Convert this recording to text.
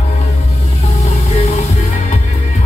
(no speech)